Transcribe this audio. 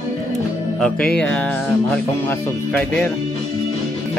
Okay, mahal kong mga subscriber.